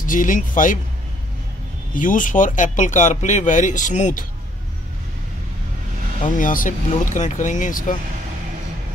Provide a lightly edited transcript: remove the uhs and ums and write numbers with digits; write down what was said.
G-Link 5 use for Apple CarPlay very smooth. हम यहाँ से ब्लूटूथ कनेक्ट करेंगे इसका।